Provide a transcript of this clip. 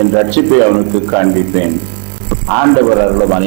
என் ரட்சிப்பை அவனுக்கு காண்பிப்பேன். ஆண்டவர் அருளும்.